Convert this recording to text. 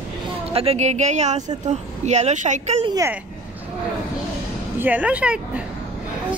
अगर गिर गया यहाँ से तो। येलो साइकिल लिया है, येलो साइकिल।